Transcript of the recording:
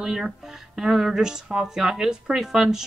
Leader, and we were just talking. Like, it was pretty fun.